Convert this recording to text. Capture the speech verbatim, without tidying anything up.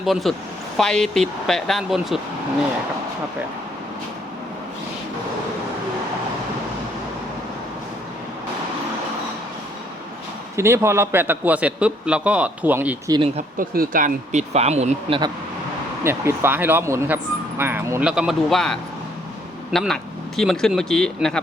บนสุด ไฟติดแปะด้านบนสุดนี่ครับมาแปะ ทีนี้พอเราแปะตะกั่วเสร็จปุ๊บเราก็ถ่วงอีกทีหนึ่งครับ ก็คือการปิดฝาหมุนนะครับ เนี่ยปิดฝาให้ล้อหมุนครับอ่าหมุนแล้วก็มาดูว่า น้ำหนักที่มันขึ้นเมื่อกี้นะครับ